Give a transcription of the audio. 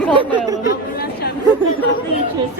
Kalmayalım. Geçiyoruz.